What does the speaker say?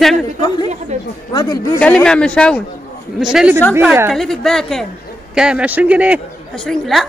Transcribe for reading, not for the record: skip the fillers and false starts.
الكحلي وادي البيج. كلم يا عم شاوي، مش هي اللي الشنطة بتبيع. هتكلفك بقى كام؟ كام؟ 20 جنيه. 20؟ لا.